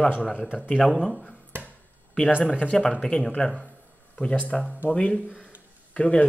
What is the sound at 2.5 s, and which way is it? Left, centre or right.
Speech, centre.